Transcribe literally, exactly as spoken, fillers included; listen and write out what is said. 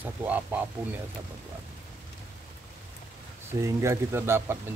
Satu apapun ya sahabat petani, sehingga kita dapat.